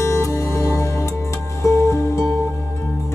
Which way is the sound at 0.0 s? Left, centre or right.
Left.